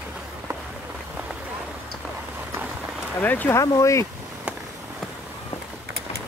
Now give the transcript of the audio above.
Amelciu, hamuj!